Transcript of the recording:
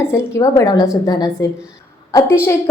नसेल किंवा बनवला सुद्धा नसेल. अतिशय.